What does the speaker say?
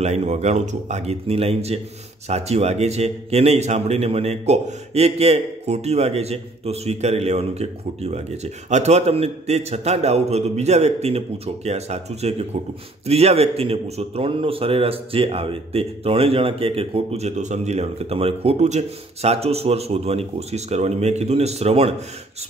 Line વગાડું છું, આ ગીતની લાઈન છે, સાચી વાગે છે કે નહીં સાંભળીને મને કહો. એ કે ખોટી વાગે છે તો સ્વીકારી લેવાનું કે ખોટી વાગે છે. અથવા તમને તે છતાં ડાઉટ હોય તો બીજા વ્યક્તિને પૂછો કે આ સાચું છે કે ખોટું. ત્રીજા વ્યક્તિને પૂછો. ત્રણનો સરેરાશ જે આવે તે, ત્રણેય જણા કહે કે ખોટું છે તો સમજી લેવાનું કે તમારે ખોટું છે. સાચો સ્વર શોધવાની કોશિશ કરવાની. મેં કીધું ને, શ્રવણ.